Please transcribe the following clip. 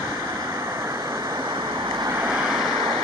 (no speech)